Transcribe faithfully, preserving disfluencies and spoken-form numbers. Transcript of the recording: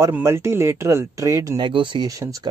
और multilateral trade negotiations.